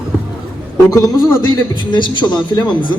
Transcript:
Okulumuzun adıyla bütünleşmiş olan flamamızın